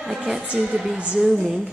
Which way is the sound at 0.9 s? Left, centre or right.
Right.